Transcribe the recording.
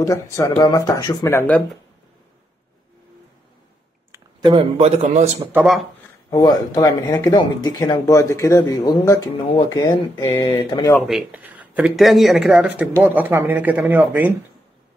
ثواني بقى ما افتح أشوف من على اللاب. تمام، البعد كان ناقص من الطبع، هو طالع من هنا كده ومديك هنا البعد كده، بيقول لك ان هو كان 48، فبالتالي أنا كده عرفت البعد، اطلع من هنا كده 48.